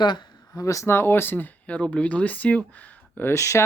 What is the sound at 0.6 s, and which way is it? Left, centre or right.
Speech, left.